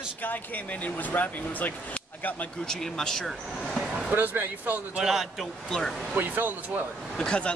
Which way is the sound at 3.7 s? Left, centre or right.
Centre.